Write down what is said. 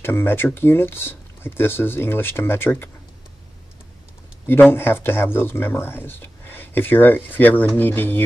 To metric units, like this is English to metric. You don't have to have those memorized. If you ever need to